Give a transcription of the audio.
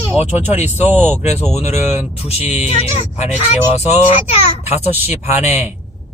전철이 있어. 그래서 오늘은 2시 반에 재워서 5시 반에.